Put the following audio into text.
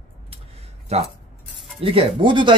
자, 이렇게 모두 다.